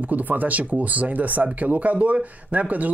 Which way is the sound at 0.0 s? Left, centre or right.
Right.